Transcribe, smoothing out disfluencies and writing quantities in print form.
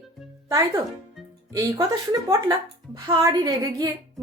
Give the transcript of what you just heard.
তাই তো। এই কথা শুনে পটলা ভারী রেগে গিয়ে।